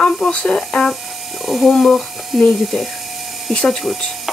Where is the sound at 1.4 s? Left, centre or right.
Centre.